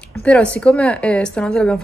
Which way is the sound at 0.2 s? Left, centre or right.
Centre.